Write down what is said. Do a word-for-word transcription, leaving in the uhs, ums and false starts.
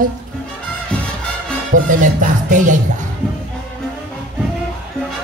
Porque me tasqué, hija.